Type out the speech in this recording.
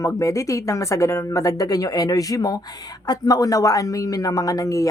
Mag-meditate nang nasa ganun madagdagan yung energy mo at maunawaan mo yung mga nangyayari.